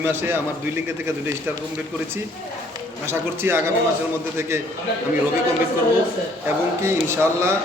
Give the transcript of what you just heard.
মাসে আমার দুই লিঙ্কে থেকে দুটো স্টার কমপ্লিট করেছি। আশা করছি আগামী মাসের মধ্যে থেকে আমি রবি কমপ্লিট করব এবং কি ইনশাআল্লাহ।